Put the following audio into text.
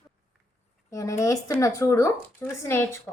నేను వేస్తున్నా చూడు, చూసి నేర్చుకో.